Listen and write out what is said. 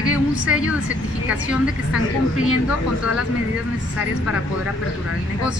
Un sello de certificación de que están cumpliendo con todas las medidas necesarias para poder aperturar el negocio.